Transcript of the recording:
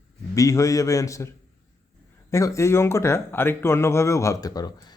B হয়ে যাবে answer. দেখো, এই অঙ্কটা আরেকটু অন্যভাবেও ভাবতে পারো।